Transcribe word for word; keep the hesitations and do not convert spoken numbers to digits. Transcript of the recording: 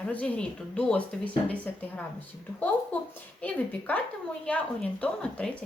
Розігріту до ста вісімдесяти градусів духовку і випікатиму я орієнтовно тридцять.